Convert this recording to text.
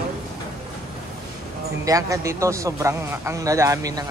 Hindi ang dito, sobrang ang nadami ng